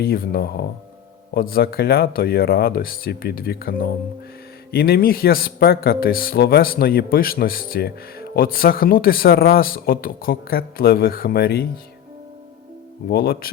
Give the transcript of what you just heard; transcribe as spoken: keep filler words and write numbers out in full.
Рівного, от заклятої радості під вікном. І не міг я спекатись словесної пишності, отсахнутися раз от кокетливих мрій. Волочи.